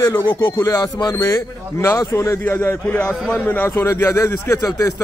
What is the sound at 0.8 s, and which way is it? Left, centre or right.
Speech, left.